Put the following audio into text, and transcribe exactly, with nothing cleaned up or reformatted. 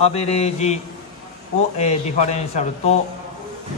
アベレージを、えー、ディファレンシャルと。